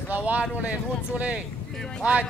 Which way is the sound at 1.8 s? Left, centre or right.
Centre.